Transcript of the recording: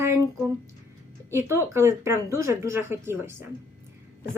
І то, коли прям дуже-дуже хотілося.